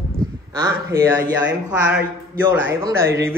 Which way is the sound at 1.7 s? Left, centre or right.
Centre.